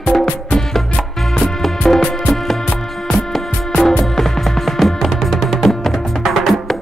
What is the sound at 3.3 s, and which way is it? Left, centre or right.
Music, centre.